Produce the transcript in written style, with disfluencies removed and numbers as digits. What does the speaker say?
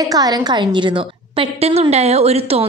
കാലം കഴിഞ്ഞിരുന്നു. പെട്ടെന്നുണ്ടായ ഒരു